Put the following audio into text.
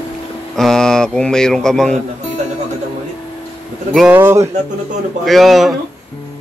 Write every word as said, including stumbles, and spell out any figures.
Ah, kung mayroon ka mang Nakikita niya kagad ang mali. Grabe. Natuno-tuno pa. Kaya-